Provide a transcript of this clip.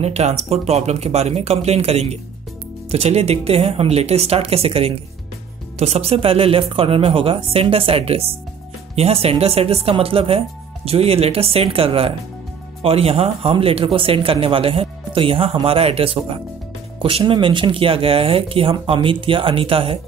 Transport problem के बारे में कंप्लेन करेंगे। तो चलिए देखते हैं हम लेटर स्टार्ट कैसे करेंगे। तो सबसे पहले लेफ्ट कॉर्नर में होगा सेंडर्स एड्रेस। यहाँ सेंडर्स एड्रेस का मतलब है जो ये लेटर सेंड कर रहा है, और यहाँ हम लेटर को सेंड करने वाले हैं तो यहाँ हमारा एड्रेस होगा। क्वेश्चन में मेंशन किया गया है कि हम अमित या अनीता है।